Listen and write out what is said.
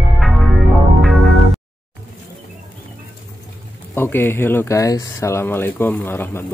Oke, hello guys, assalamualaikum warahmatullahi.